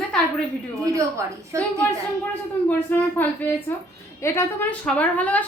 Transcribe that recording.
তারপরে video video করি। তুমি পরিশ্রম করেছো, তুমি পরিশ্রমের ফল পেয়েছো। এটা তো মানে সবার ভালোবাসা।